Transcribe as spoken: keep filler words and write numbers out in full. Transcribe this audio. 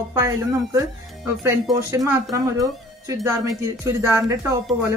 ടോപ്പായാലും നമുക്ക് front portion മാത്രം ഒരു ചുരിദാർ മെറ്റീരിയൽ, ചുരിദാറിന്റെ ടോപ്പ് പോലെ.